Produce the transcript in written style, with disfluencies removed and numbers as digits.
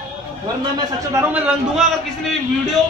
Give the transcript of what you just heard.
वरना मैं सच बता रहा हूँ, मैं रंग दूंगा अगर किसी ने भी वीडियो।